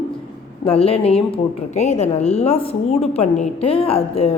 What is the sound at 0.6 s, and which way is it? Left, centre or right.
A woman's voice, left.